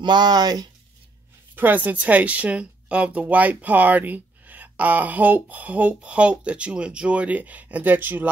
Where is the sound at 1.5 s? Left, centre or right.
Right.